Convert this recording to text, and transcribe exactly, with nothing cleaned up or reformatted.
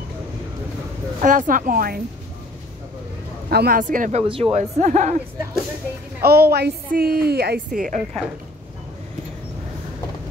Oh, that's not mine. I'm asking if it was yours. It's the other lady, ma'am. Oh, I see. I see. Okay.